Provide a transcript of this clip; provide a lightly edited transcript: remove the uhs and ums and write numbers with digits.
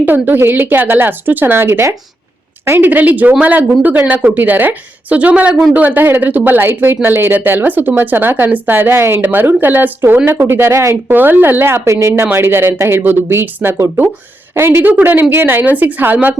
ಅಂತೂ ಹೇಳಲಿಕ್ಕೆ ಆಗಲ್ಲ, ಅಷ್ಟು ಚೆನ್ನಾಗಿದೆ. ಅಂಡ್ ಇದರಲ್ಲಿ ಜೋಮಾಲ ಗುಂಡುಗಳನ್ನ ಕೊಟ್ಟಿದ್ದಾರೆ. ಸೊ ಜೋಮಾಲ ಗುಂಡು ಅಂತ ಹೇಳಿದ್ರೆ ತುಂಬಾ ಲೈಟ್ ವೇಟ್ ನಲ್ಲೇ ಇರುತ್ತೆ ಅಲ್ವಾ? ಸೊ ತುಂಬಾ ಚೆನ್ನಾಗಿ ಕಾಣಿಸ್ತಾ ಇದೆ. And maroon colour stone ನ ಕೊಟ್ಟಿದ್ದಾರೆ. ಅಂಡ್ ಪರ್ಲ್ ಅಲ್ಲೇ ಆ ಪೆಂಡೆಂಟ್ ನ ಮಾಡಿದ್ದಾರೆ ಅಂತ ಹೇಳ್ಬೋದು, ಬೀಡ್ಸ್ ನ ಕೊಟ್ಟು. ಅಂಡ್ ಇದು ಕೂಡ ನಿಮ್ಗೆ 916 ಹಾಲ್ಮಾರ್ಕ್.